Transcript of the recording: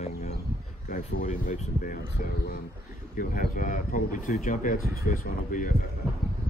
Going forward in leaps and bounds. So he'll have probably two jump outs. His first one will be a